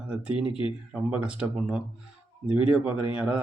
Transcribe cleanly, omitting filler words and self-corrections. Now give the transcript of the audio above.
அந்த தீனிக்கு ரொம்ப கஷ்டப்படணும். இந்த வீடியோ பார்க்குறீங்க யாராவது.